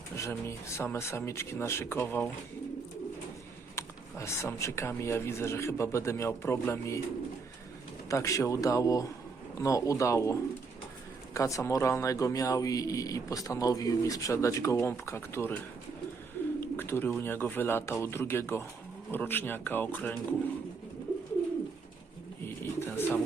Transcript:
Że mi same samiczki naszykował. A z samczykami ja widzę, że chyba będę miał problem i tak się udało. No udało. Kaca moralnego miał i postanowił mi sprzedać gołąbka, który u niego wylatał drugiego roczniaka okręgu. I ten sam